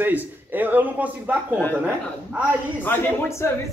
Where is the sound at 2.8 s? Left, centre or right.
Left.